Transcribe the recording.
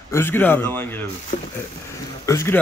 Özgür abi. Zaman geliyordu. Özgür.